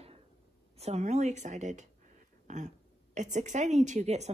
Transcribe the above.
So I'm really excited. It's exciting to get some.